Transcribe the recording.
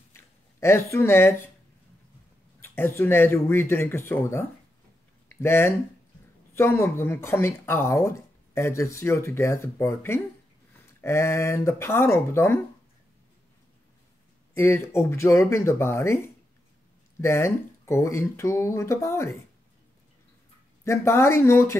As soon as we drink soda, then some of them coming out as a CO2 gas burping, and the part of them is absorbing the body, then go into the body. Then body notice.